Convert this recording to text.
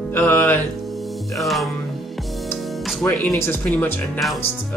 Square Enix has pretty much announced